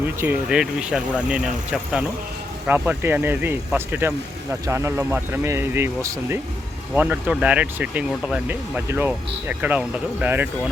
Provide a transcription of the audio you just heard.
గురించి రేట్ విషయాలు కూడా అన్నీ నేను చెప్తాను. ప్రాపర్టీ అనేది ఫస్ట్ టైం నా ఛానల్లో మాత్రమే ఇది వస్తుంది. ఓనర్తో డైరెక్ట్ సెట్టింగ్ ఉంటుందండి, మధ్యలో ఎక్కడా ఉండదు. Direct owner.